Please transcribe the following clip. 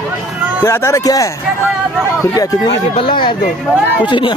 क्या आता है क्या है फिर क्या कितने की बल्ला कर दो कुछ नहीं।